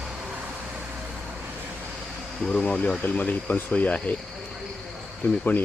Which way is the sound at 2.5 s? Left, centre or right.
Left.